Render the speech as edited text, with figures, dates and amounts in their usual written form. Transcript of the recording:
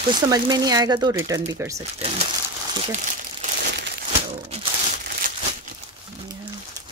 कुछ समझ में नहीं आएगा तो रिटर्न भी कर सकते हैं, ठीक है। तो।